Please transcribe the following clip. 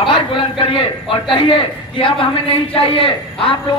आवाज बुलंद करिए और कहिए कि अब हमें नहीं चाहिए आप लोग।